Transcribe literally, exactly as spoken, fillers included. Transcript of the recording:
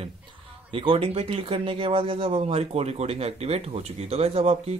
Recording पे click करने के बाद गाइस अब हमारी call recording activate हो चुकी है। तो गाइस अब आपकी।